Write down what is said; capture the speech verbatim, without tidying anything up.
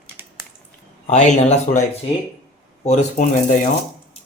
Oil நல்லா சூடாயிடுச்சு. ஒரு ஸ்பூன் வெந்தயம்.